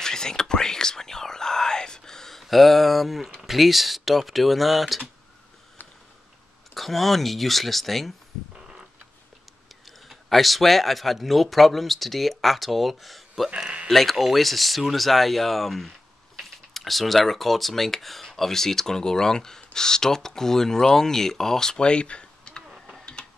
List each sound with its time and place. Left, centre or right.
0.0 s whispering: centre
2.4 s speech: centre
6.7 s speech: centre
9.8 s speech: centre